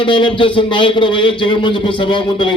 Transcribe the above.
Develop చేసిన నాయకుడు YS Jaganmohan చెప్పి సభ ముందు.